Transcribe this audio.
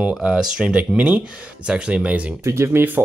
Stream Deck Mini. It's actually amazing. Forgive me for